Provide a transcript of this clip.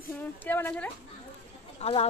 কে বানাইছে রে?